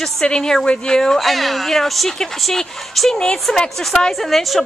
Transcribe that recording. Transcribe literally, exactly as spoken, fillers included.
Just sitting here with you. I mean, you know, she can she she needs some exercise, and then she'll.